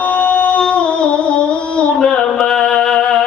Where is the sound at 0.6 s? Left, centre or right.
Left.